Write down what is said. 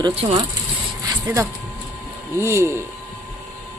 বেরোচ্ছে মা, আসতে দাও। ইয়ে।